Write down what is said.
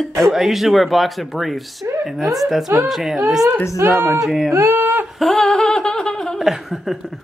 I usually wear boxer briefs, and that's my jam. This is not my jam.